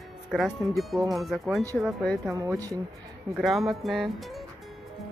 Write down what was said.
С красным дипломом закончила, поэтому очень грамотная.